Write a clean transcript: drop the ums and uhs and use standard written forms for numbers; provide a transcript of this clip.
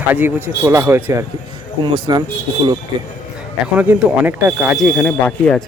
সাজিয়ে গুছিয়ে তোলা হয়েছে আর কি কুম্ভ স্নান উপলক্ষে। এখনও কিন্তু অনেকটা কাজই এখানে বাকি আছে।